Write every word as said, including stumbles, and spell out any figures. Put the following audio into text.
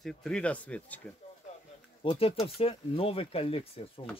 Три расцветочка. Вот это все новая коллекция, солнышко.